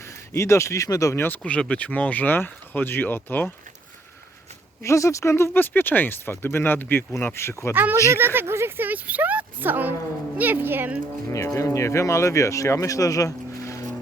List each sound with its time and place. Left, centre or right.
0.3 s speech: left
1.1 s speech: left
1.4 s speech: centre
4.8 s speech: left
7.7 s speech: right
7.9 s speech: right
8.2 s speech: right
11.4 s speech: left